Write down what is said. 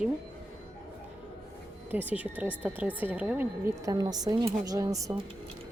1330 гривень від темно-синього джинсу.